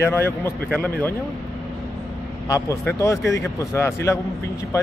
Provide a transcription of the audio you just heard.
Ya no hay cómo explicarle a mi doña, güey. Aposté todo, es que dije, pues así le hago un pinche party.